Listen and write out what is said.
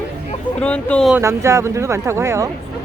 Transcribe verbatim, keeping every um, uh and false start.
그런 또 남자분들도 많다고 해요.